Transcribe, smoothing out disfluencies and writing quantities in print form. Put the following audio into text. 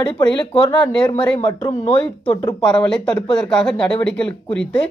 அடிப்படையில் கொரோனா நேர்மறை மற்றும் நோய் தொற்று பரவலை தடுப்பதற்காக நடவடிக்கைகள் குறித்து.